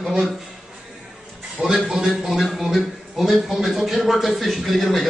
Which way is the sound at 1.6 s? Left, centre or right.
Right.